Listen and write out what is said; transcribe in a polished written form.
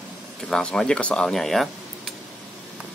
Kita langsung aja ke soalnya ya.